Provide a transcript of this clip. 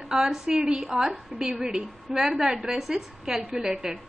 Or CD or DVD, where the address is calculated.